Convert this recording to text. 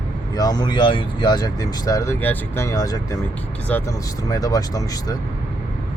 Yağmur yağacak demişlerdi. Gerçekten yağacak demek ki. Ki zaten atıştırmaya da başlamıştı.